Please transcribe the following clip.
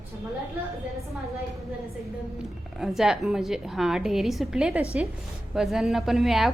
अच्छा, मला वाटलं जरासं माझं ऐकून जरासं एकदम. म्हणजे हां, ढेरी सुटले तशी, वजन पण व्यायाम.